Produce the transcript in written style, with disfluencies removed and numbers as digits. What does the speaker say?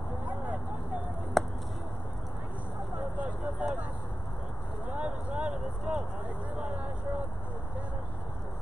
Drive it, let's go.